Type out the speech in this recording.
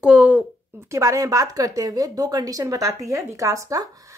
के बारे में बात करते हुए दो कंडीशन बताती है विकास का।